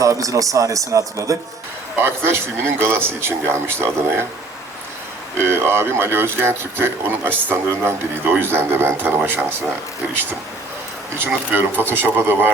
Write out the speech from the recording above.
Abimizin o sahnesini hatırladık. Arkadaş filminin galası için gelmişti Adana'ya. Abim Ali Özgentürk de onun asistanlarından biriydi. O yüzden de ben tanıma şansına eriştim. Hiç unutmuyorum, Photoshop'a da var.